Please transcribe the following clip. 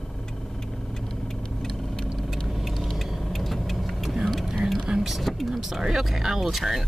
No, I'm sorry. Okay, I will turn.